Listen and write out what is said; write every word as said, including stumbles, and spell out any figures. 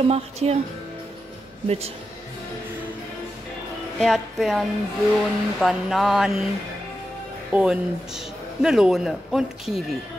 Gemacht hier mit Erdbeeren, Birnen, Bananen und Melone und Kiwi.